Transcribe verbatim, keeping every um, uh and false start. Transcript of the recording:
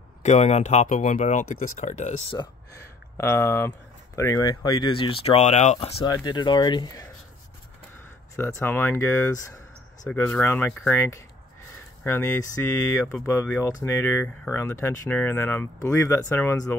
going on top of one, but I don't think this car does. So, um, but anyway, all you do is you just draw it out. So I did it already. So that's how mine goes. So it goes around my crank, around the A C, up above the alternator, around the tensioner, and then I believe that center one's the